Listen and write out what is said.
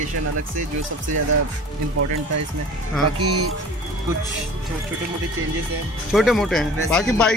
अलग से जो सबसे ज़्यादा इम्पोर्टेंट था इसमें। हाँ। बाकी कुछ छोटे मोटे चेंजेस हैं, छोटे मोटे हैं, बाकी बाइक।